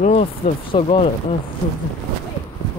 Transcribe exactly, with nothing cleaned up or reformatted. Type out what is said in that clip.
I don't know if they've still got it.